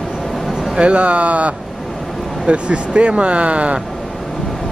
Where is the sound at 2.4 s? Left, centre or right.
Right.